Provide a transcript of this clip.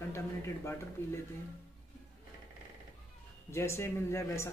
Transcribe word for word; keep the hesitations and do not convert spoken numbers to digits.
Contaminated water P लेते हैं, जैसे मिल जाए वैसा।